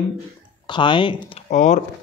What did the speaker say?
खाएं और।